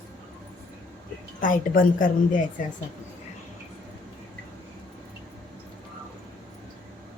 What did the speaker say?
Tight बंद करून द्यायचं असं.